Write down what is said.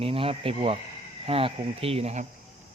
นี้นะครับไปบวก 5 คงที่นะครับ